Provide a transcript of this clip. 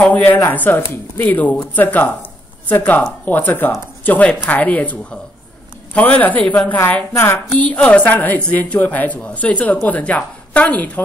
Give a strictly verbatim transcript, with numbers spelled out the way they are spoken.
同源染色体，例如这个、这个或这个，就会排列组合。同源染色体分开，那一二三染色体之间就会排列组合。所以这个过程叫，当你同。